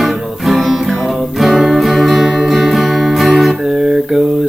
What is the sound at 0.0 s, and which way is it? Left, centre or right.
Music, centre.